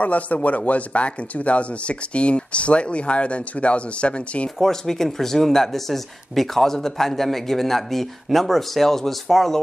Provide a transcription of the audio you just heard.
Less than what it was back in 2016, slightly higher than 2017. Of course, we can presume that this is because of the pandemic, given that the number of sales was far lower.